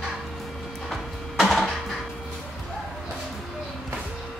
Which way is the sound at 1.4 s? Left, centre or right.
Centre.